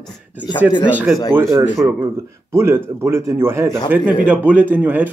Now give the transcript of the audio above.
Das ist jetzt nicht Red Bull, Entschuldigung, Bullet in Your Head. Da fällt mir wieder Bullet in Your Head.